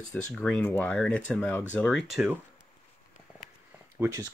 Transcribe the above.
It's this green wire, and it's in my auxiliary 2, which is